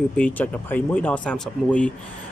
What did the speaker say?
គឺ2.21ដល់31។